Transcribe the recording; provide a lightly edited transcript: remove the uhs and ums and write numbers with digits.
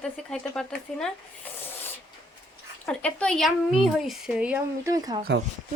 খাইতে পারতেছি না, আর এত ইয়াম্মি হইছে, ইয়াম্মি। তুমি খাও। খাও।